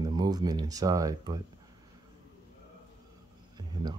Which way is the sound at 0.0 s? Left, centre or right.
Centre.